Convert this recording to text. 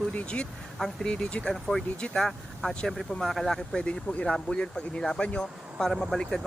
2 digit, ang 3 digit, ang 4 digit ha. At syempre po mga kalaki, pwede nyo pong irambol yun pag inilaban nyo para mabaliktad.